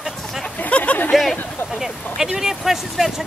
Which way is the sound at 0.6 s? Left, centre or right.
Left.